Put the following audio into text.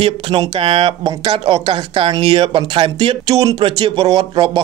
ក្នុងការបង្កើតឱកាសការងារបន្ថែមទៀតជូនប្រជាពលរដ្ឋរបស់។